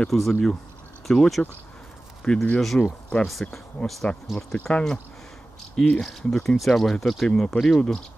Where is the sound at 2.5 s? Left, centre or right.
Centre.